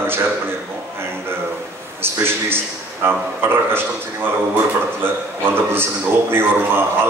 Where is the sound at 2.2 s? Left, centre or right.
Right.